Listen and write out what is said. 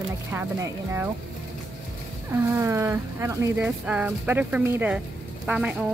In a cabinet, you know. I don't need this. Better for me to buy my own.